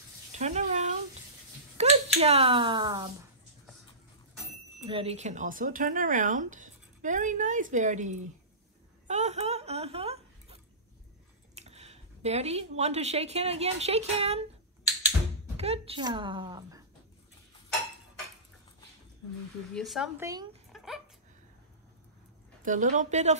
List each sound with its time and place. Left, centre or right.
0.3 s a sound: right
1.8 s speech: right
4.8 s speech: right
9.0 s a sound: right
11.5 s speech: right
15.5 s a woman's voice: right
19.7 s speech: centre
20.7 s dog: centre
22.6 s speech: right